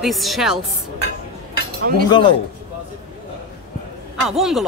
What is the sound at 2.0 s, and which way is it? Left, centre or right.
Speech, centre.